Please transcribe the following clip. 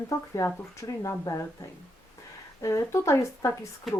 Kwiatów, czyli na Beltane. Tutaj jest taki skrót.